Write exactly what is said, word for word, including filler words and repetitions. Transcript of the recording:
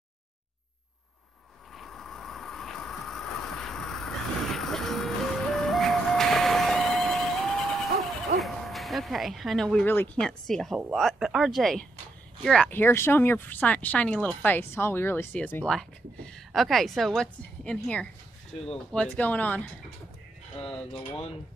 Okay, I know we really can't see a whole lot, but R J, you're out here. Show 'em your shiny little face. All we really see is black. Okay, so what's in here? Two little kids. What's going on? Uh, the one.